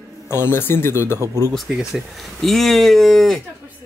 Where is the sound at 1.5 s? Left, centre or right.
Centre.